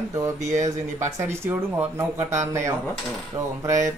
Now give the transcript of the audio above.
थ' बियो जोंनि बाक्सा डिस्ट्रिक्टआव दङ, नावकाता होननायाव। थ' ओमफ्राय।